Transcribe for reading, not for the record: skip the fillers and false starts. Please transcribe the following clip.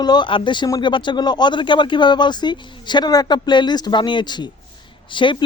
আর দেশি মুরগির বাচ্চাগুলো ওদেরকে আবার কীভাবে পালছি সেটারও একটা প্লে লিস্ট বানিয়েছি। সেই।